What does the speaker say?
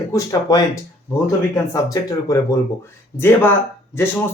21টা point ভৌত বিজ্ঞান সাবজেক্টের উপরে বলবো। যে বা যে সমস্ত।